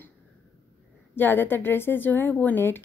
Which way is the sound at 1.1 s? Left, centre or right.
Left.